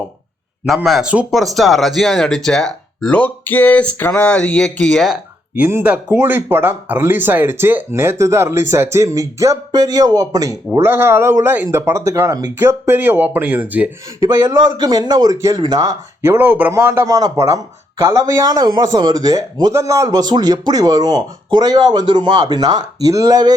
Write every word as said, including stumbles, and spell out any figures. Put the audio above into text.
நம்ம super star Rajinikanth நடித்த லோகேஷ் கனகராஜ் இயக்கிய இந்த கூலி படம் ரிலீஸ் ஆயிடுச்சு. நேற்று தான் ரிலீஸ் ஆச்சு. மிகப்பெரிய ஓப்பனிங், உலக அளவில் இந்த படத்துக்கான மிகப்பெரிய ஓப்பனிங் இருந்துச்சு. இப்போ எல்லோருக்கும் என்ன ஒரு கேள்வினா, எவ்வளோ பிரம்மாண்டமான படம், கலவையான விமர்சனம் வருது, முதல் நாள் வசூல் எப்படி வரும், குறைவாக வந்துருமா அப்படின்னா இல்லவே.